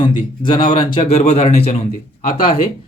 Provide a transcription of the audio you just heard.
नोंदी, जनावरांच्या गर्भधारणेच्या नोंदी. आता आहे.